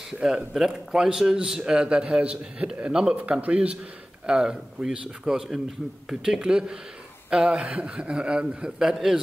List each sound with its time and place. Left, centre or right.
0.2 s a man's voice: centre